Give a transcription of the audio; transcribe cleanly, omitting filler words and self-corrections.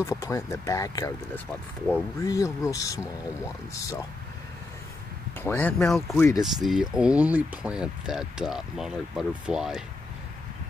Have a plant in the backyard that has about four real, real small ones. So, plant milkweed is the only plant that monarch butterfly